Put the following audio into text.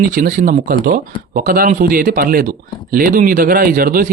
చిన్న చిన్న ముక్కలతో ఒక్క దారం సూది అయితే పర్లేదు. లేదు మీ దగ్గర ఈ జర్దోసి